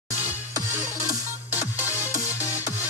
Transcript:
(no speech)